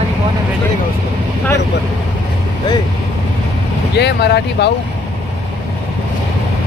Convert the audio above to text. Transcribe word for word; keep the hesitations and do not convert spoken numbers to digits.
कौन है बेटे? ये मराठी भाऊ।